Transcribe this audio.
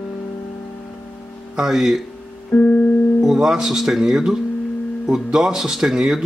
Aí o Lá sustenido, o Dó sustenido.